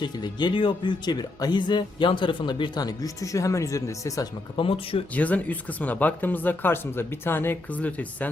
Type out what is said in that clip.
Şekilde geliyor. Büyükçe bir ahize. Yan tarafında bir tane güç tuşu, hemen üzerinde ses açma kapama tuşu. Cihazın üst kısmına baktığımızda karşımıza bir tane kızılötesi